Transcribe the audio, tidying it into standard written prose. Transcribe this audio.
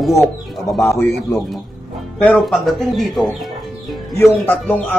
Bugok, babaho yung itlog, no? Pero pagdating dito, yung 3